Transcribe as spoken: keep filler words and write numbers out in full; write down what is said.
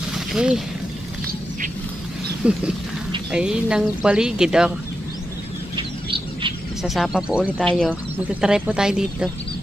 Okay. Ay, nang paligid oh. Sasapa po ulit tayo. Magta-try po tayo dito.